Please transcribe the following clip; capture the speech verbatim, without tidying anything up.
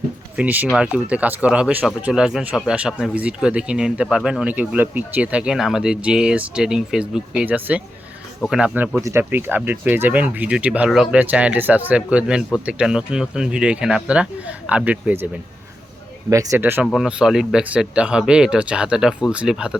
Finishing ওয়ার্কের ভিতরে কাজ করা হবে। শপে চলে আসবেন, শপে আসে আপনি ভিজিট করে দেখে নিয়ে নিতে পারবেন। অনেকে এগুলো পিক চেয়ে থাকেন, আমাদের J S trading Facebook page আছে, ওখানে আপনারা প্রতিটা পিক আপডেট পেয়ে যাবেন। ভিডিওটি ভালো লাগলে চ্যানেলটি সাবস্ক্রাইব করে দেবেন, প্রত্যেকটা নতুন নতুন ভিডিও এখানে আপনারা আপডেট পেয়ে যাবেন। ব্যাক সাইডটা সম্পূর্ণ সলিড ব্যাক সাইডটা হবে। এটা হচ্ছে হাতাটা, ফুল স্লিভ হাতা।